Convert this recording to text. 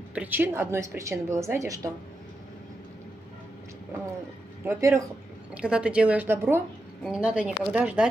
Причин, одной из причин было, знаете что? Во-первых, когда ты делаешь добро, не надо никогда ждать.